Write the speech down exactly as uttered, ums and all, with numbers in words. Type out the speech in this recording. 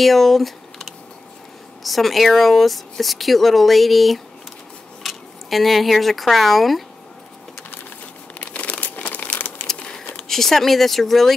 Shield, some arrows, this cute little lady, and then here's a crown. She sent me this really